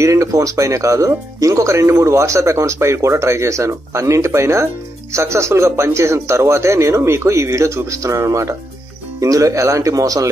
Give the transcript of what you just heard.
ఈ రెండు ఫోన్స్ పైనే కాదు, ఇంకొక 2-3 వాట్సాప్ అకౌంట్స్ పై కూడా ట్రై చేశాను. అన్నింటిపైన సక్సెస్ఫుల్ గా పనిచేసిన తర్వాతే నేను మీకు ఈ వీడియో చూపిస్తున్నాను అనమాట. ఇందులో ఎలాంటి మోసం.